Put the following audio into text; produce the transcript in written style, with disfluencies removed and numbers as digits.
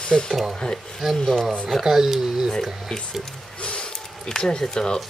セット。はい。エンド、破壊いいですか？はい、いいっす。1枚セットが。